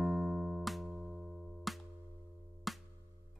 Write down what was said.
(no speech)